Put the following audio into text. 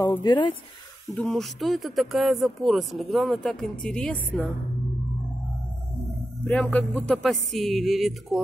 Убирать. Думаю, что это такая за поросль? Главное, так интересно. Прям как будто посеяли редком.